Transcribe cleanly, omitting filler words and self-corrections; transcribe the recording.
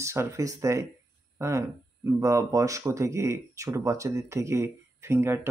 Surface দেয়, হ্যাঁ, বা বয়স্ক থেকে ছোটো বাচ্চাদের থেকে ফিঙ্গারটা।